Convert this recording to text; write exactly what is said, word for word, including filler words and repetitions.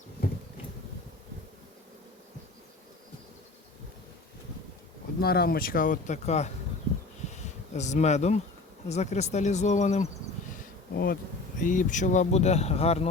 Одна рамочка от така з медом закристалізованим. От, її пчола буде гарно.